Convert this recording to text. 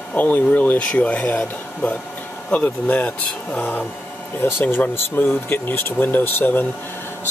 Only real issue I had, but other than that, yeah, this thing's running smooth, getting used to Windows 7.